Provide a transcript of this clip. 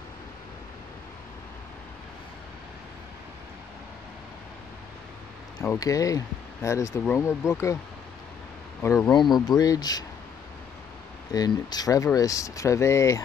Okay, that is the Römerbrücke, or the Romer Bridge in Treveris, Treve,